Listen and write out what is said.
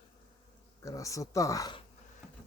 Красота.